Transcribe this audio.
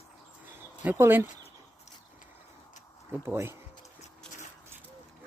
No pulling. Good boy.